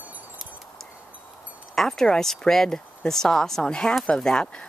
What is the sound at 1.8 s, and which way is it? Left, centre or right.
Speech, centre.